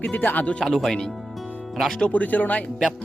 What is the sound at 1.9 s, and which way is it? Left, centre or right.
Speech, left.